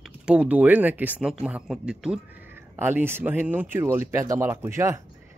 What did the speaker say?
Poldou ele, né? Que senão tomava conta de tudo. Ali em cima a gente não tirou, ali perto da maracujá.